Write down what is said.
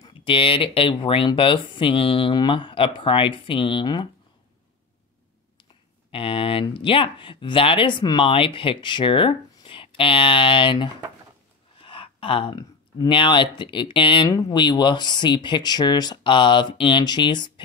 did a rainbow theme, a pride theme. And yeah, that is my picture. And now at the end, we will see pictures of Angie's.